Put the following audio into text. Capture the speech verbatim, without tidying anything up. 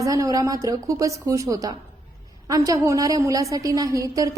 नवरा मात्र खूपच खुश होता. आमच्या होणाऱ्या मुलासाठी नाही तर.